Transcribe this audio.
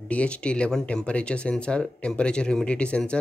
DHT11 temperature sensor, temperature humidity sensor.